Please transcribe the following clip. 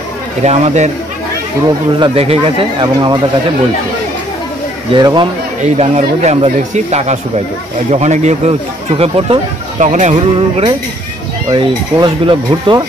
এটা আমাদের পূর্বপুরুষরা দেখে গেছে এবং আমাদের কাছে বলছে যে এরকম এই ডাঙ্গার মধ্যে আমরা দেখছি টাকা শুকাইতো। যখন গিয়ে কেউ চোখে পড়তো তখন হুড় হুড় করে ওই কলসগুলো ঘুরতো।